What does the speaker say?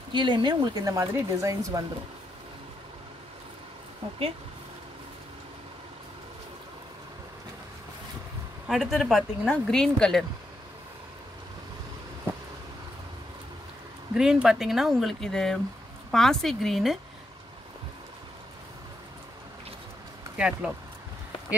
கீழேயுமே உங்களுக்கு இந்த மாதிரி டிசைன்ஸ் வந்துடும். ஓகே, அடுத்தது பார்த்தீங்கன்னா green colour. Green பார்த்தீங்கன்னா உங்களுக்கு இது பாசி க்ரீனு கேட்லாக்.